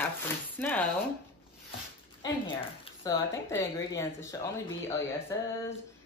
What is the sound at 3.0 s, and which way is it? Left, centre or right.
Speech, centre.